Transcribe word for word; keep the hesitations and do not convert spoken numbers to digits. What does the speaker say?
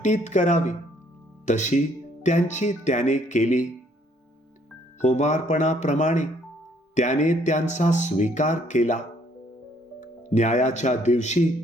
टीत करावी तशी त्यांची त्याने केली. होमार्पणाप्रमाणे त्याने त्यांचा स्वीकार केला. न्यायाच्या दिवशी.